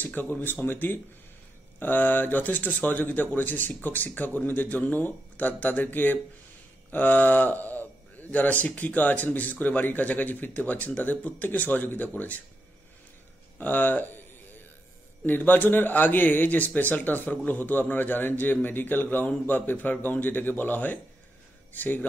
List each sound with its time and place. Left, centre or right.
0.0 s speech: left
13.6 s speech: left
15.2 s speech: left